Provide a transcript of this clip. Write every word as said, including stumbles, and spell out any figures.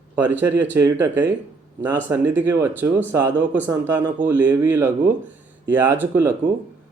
పరిచర్య చేయుటకై నా సన్నిధికి వచ్చు సాదోకు సంతానపు లేవీయులగు యాజకులకు.